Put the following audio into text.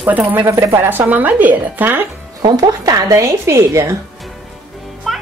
Enquanto a mamãe vai preparar sua mamadeira, tá? Comportada, hein, filha?